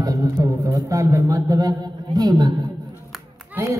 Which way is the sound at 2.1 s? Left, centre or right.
Right.